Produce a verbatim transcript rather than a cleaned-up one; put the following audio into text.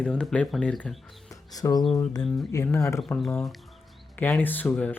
இதை வந்து ப்ளே பண்ணியிருக்கேன். ஸோ then என்ன ஆர்டர் பண்ணலாம்? கேனிஸ் சுகர்.